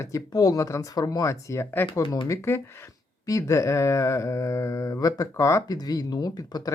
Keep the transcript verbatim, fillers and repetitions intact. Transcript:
Повна трансформація економіки під е, е, В П К, під війну, під потреби.